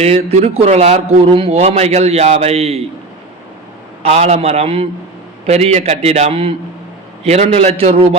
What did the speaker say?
திருக்குறளார் கூறும் உவமைகள் யாவை? ஆலமரம், பெரிய கட்டிடம், 2 லட்சம் ரூபாய்.